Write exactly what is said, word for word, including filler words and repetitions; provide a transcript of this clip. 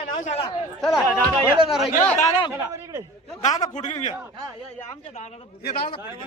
चला. दादा, दादा, फोटो घेऊन घ्या. ये दादा, फोटो घ्या.